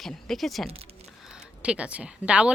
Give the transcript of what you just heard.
দেখেছেন? ঠিক আছে, ডাবল।